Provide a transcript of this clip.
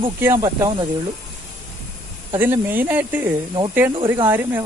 Book ചെയ്യാൻ പറ്റാവുന്നതേ ഉള്ളൂ. അതിൽ മെയിനായിട്ട് നോട്ട് ചെയ്യേണ്ട ഒരു കാര്യം.